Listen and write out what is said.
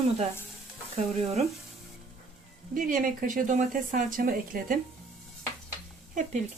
Bunu da kavuruyorum. Bir yemek kaşığı domates salçamı ekledim. Hep birlikte.